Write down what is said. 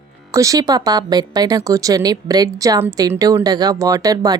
ఖుషి పాప బెడ్ పైన కూర్చొని బ్రెడ్ జామ్ తింటూ ఉండగా వాటర్ బాటిల్.